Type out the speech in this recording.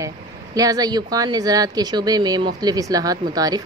लिहाजा अयूब खान ने ज़राअत के शोबे में मुख्तलिफ़ इस्लाहात मुतारिफ़।